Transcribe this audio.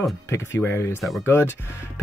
Pick a few areas that were good.